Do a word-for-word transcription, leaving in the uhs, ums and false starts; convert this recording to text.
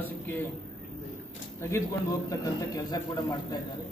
ತೆಗೆದುಕೊಂಡು ಹೋಗ್ತಕ್ಕಂಥ ಕೆಲಸ ಕೂಡ ಮಾಡ್ತಾ ಇದ್ದಾರೆ.